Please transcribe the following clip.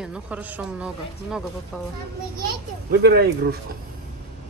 Ну хорошо, много. Много попало. Выбирай игрушку.